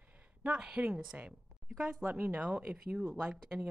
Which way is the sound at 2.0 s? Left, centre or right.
Right.